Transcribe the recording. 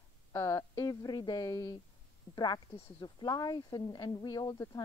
everyday practices of life, and we all the time.